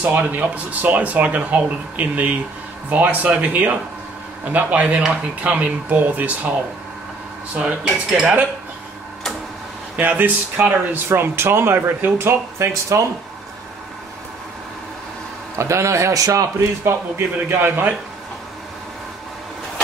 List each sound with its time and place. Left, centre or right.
0.0 s speech: right
7.5 s cutlery: centre
9.9 s speech: right
15.5 s a man's voice: right
17.5 s speech: right